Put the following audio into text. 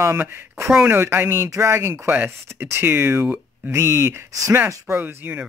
Dragon Quest to the Smash Bros. Universe.